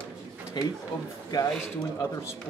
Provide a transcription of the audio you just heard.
Tape of guys doing other sports.